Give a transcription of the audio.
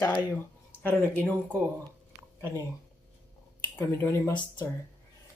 Kaayo. Karon nag-inom ko oh. Kani. Kami ni Master.